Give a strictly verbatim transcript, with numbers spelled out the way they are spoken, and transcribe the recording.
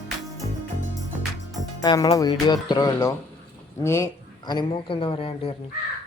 അപ്പം നമ്മളെ വീഡിയോ ഇത്രയേ ഉള്ളൂ. ഇനി അനിമോക്ക് എന്താ പറയാണ്ട് പറഞ്ഞു.